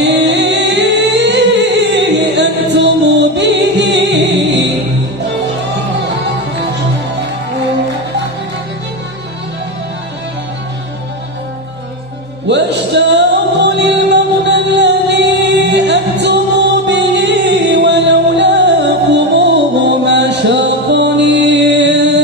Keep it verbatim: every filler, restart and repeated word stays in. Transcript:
أنتم به. واشتاق للمغنى الذي أنتم به، ولولاكم ما شاقني.